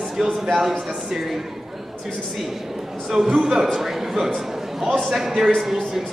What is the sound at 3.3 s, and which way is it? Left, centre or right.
Speech, right.